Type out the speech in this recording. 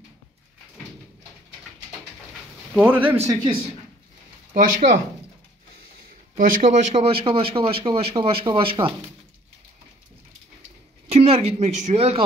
Doğru değil mi? 8. Başka. Başka, başka, başka, başka, başka, başka, başka, başka. Kimler gitmek istiyor? El.